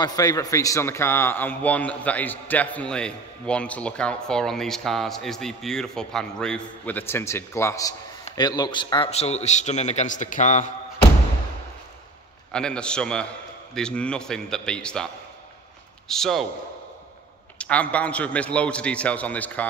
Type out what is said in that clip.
My favourite features on the car, and one that is definitely one to look out for on these cars, is the beautiful pan roof with a tinted glass. It looks absolutely stunning against the car, and in the summer there's nothing that beats that. So I'm bound to have missed loads of details on this car.